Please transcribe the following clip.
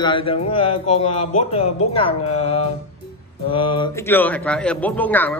Là những con Bosch 4000 XL hoặc là Bosch 4000.